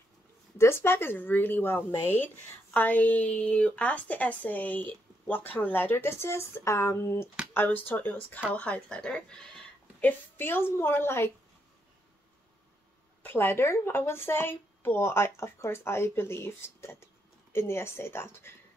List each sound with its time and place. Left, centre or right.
0.6 s speech: left
7.5 s speech: left
10.0 s speech: left
13.2 s speech: left